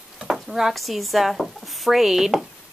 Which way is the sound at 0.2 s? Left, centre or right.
Centre.